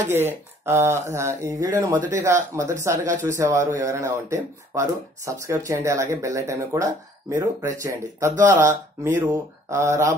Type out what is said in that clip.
అలాగే ఈ వీడియోను మొదటిసారిగా చూసేవారు ఎవరైనా ఉంటే వారు సబ్స్క్రైబ్ చేయండి. అలాగే బెల్ ఐకాన్ కూడా మీరు ప్రెస్ చేయండి. తద్వారా మీరు.